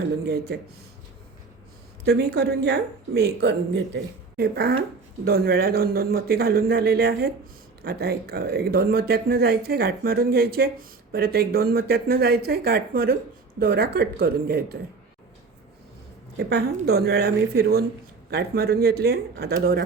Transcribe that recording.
घालून घ्यायचे. तुम्ही करून घ्या, मी करून घेते. हे पहा, दोन वेळा दोन दोन मोती घालून झालेले आहेत. आता एक एक दोन मोत्यातनं जायचे, गाठ मारून घ्यायचे, परत एक दोन मोत्यातनं जायचे, गाठ मारून दोरा कट करून घ्यायचा आहे. हे पहा, दोन वेळा मी फिरवून गाठ मारून घेतली आहे. आता दोरा.